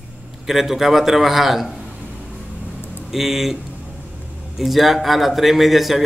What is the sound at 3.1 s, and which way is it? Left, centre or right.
A man's voice, centre.